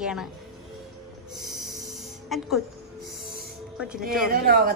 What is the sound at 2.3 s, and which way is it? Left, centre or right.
Speech, centre.